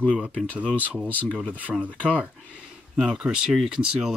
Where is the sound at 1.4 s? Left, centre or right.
Left.